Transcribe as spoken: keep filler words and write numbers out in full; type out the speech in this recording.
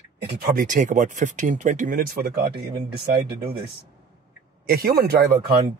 It'll probably take about fifteen, twenty minutes for the car to even decide to do this. A human driver can't